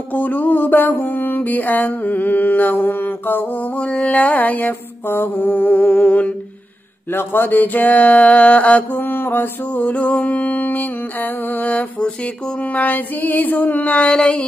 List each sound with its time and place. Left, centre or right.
0.1 s mantra: left
7.1 s mantra: left
9.0 s mantra: left; by 14.4 s centre